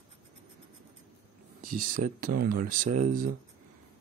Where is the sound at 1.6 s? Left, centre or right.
Right.